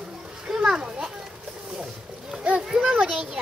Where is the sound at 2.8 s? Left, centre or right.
Right.